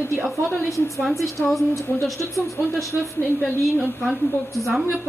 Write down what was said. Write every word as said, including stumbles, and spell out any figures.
Die erforderlichen zwanzigtausend Unterstützungsunterschriften in Berlin und Brandenburg zusammengebracht.